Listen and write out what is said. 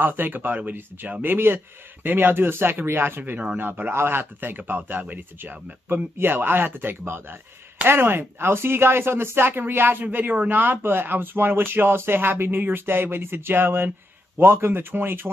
I'll think about it, ladies and gentlemen. Maybe I'll do a second reaction video or not, but I'll have to think about that, ladies and gentlemen. But yeah, I have to think about that. Anyway, I'll see you guys on the second reaction video or not, but I just want to wish you all say Happy New Year's Day, ladies and gentlemen. Welcome to 2020.